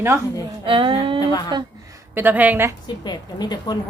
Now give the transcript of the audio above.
เนาะ เออ แต่ว่า เป็นตาแพงนะ 18ก็มีแต่คน